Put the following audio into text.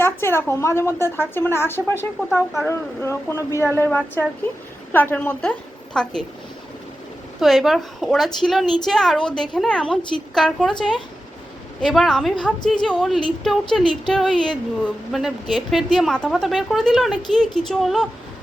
যাচ্ছে এরকম মাঝে মধ্যে থাকছে, মানে আশেপাশে কোথাও কারোর কোনো বিড়ালের বাচ্চা আর কি ফ্ল্যাটের মধ্যে থাকে। তো এবার ওরা ছিল নিচে, আর ও দেখে না এমন চিৎকার করেছে। এবার আমি ভাবছি যে ওর লিফটে উঠছে, লিফটের ওই মানে গেট ফেট দিয়ে মাথা ফাতা বের করে দিল না কি কিছু হলো।